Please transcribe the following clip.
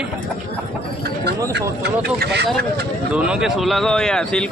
दोनों के 1600 बता रहे। दोनों के 1600। ये असील।